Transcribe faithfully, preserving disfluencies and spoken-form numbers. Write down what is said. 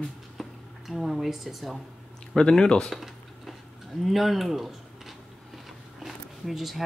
I don't wanna waste it, so. Where are the noodles? No noodles. We just have.